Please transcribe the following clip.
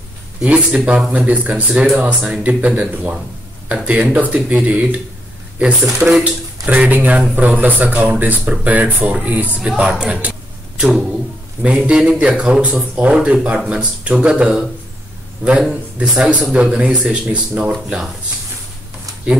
Each department is considered as an independent one. At the end of the period, a separate trading and profit loss account is prepared for each department. 2. Maintaining the accounts of all the departments together when the size of the organization is not large. In